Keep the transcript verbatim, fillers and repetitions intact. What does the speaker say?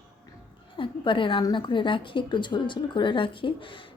একবারে রান্না করে রাখি, একটু ঝোল ঝোল করে রাখি।